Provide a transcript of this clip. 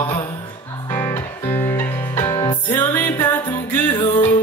Tell me about them good old